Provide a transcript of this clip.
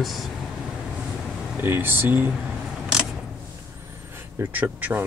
AC, your Triptron